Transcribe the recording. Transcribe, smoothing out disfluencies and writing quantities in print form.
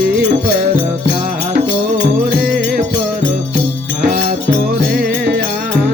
પર ખાતો રે, પર ખાતો રે.